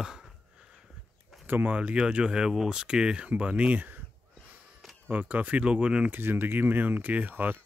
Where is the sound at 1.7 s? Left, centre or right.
Right.